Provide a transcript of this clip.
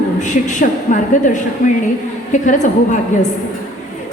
शिक्षक, मार्गदर्शक मिळणे हे खरंच अहोभाग्य असतं.